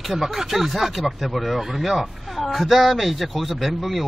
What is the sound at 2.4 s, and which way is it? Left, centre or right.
Speech, centre.